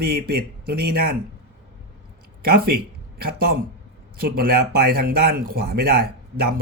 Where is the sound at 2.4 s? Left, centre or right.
Right.